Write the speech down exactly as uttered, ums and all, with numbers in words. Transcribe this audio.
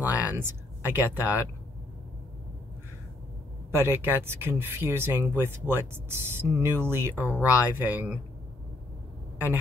Plans. I get that. But it gets confusing with what's newly arriving and